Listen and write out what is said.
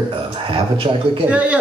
Of half a chocolate cake. Yeah.